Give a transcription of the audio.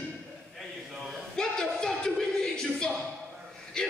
There you go. What the fuck do we need you for? If